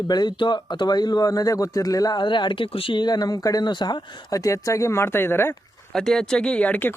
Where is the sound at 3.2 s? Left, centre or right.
Left.